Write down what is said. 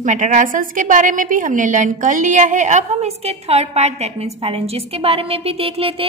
Metatarsals के बारे में भी हमने लर्न कर लिया है। अब हम इसके third part that means phalanges के बारे में भी देख लेते।